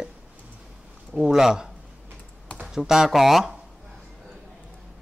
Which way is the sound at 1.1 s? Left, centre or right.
Centre.